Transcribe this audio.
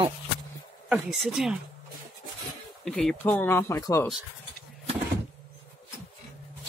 Okay, sit down. Okay, you're pulling off my clothes.